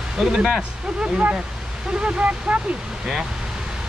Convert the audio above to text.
Look at the bass. Look at the black crappie. Yeah.